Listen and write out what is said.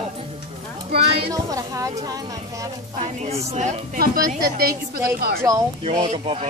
Brian. You know what a hard time I'm having finding a slip? Papa said thank you for the card. Don't. You're welcome, Papa.